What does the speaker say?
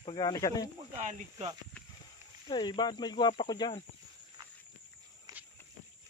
Pag-ani ka ni. Mag-ani ka. Ay, ba't may gwapa ko dyan?